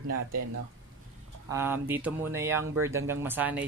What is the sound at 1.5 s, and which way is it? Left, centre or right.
Speech, centre.